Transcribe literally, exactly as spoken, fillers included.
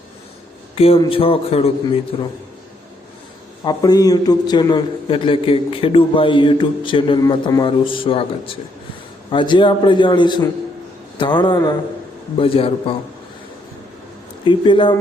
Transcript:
કેમ છો ખેડૂત મિત્રો? આપણી યુટ્યુબ ચેનલ એટલે કે ખેડુભાઈ યુટ્યુબ ચેનલમાં તમારું સ્વાગત છે. આજે આપણે જાણીશું ધાણાના બજાર ભાવ. એ પહેલાં.